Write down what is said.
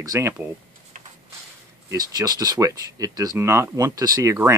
Example is just a switch. It does not want to see a ground.